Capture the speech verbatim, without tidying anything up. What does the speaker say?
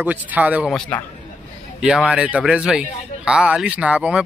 कुछ था देखो मसला। ये हमारे तबरेज़ भाई, हाँ आली स्नैपों में।